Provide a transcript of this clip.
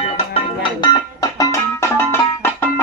Mga yan.